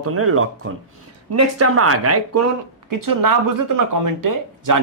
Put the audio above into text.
পতনের লক্ষণ। নেক্সট আমরা আগাই, কোনো কিছু না বুঝলে তোমরা কমেন্টে জানিও।